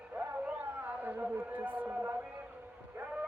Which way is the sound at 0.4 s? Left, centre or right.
Right.